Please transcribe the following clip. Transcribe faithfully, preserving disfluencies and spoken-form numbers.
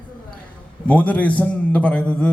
മൂന്ന് റീസൺ എന്ന് പറയുന്നത്.